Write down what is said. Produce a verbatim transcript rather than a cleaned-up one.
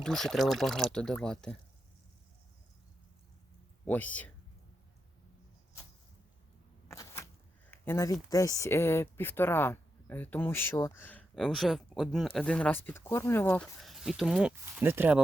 Дуже треба багато давати. Ось. Я навіть десь е, півтора, е, тому що вже один, один раз підкормлював, і тому не треба.